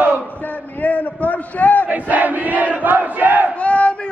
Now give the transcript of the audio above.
They set me in a barbershop. They set me in a barbershop. Put me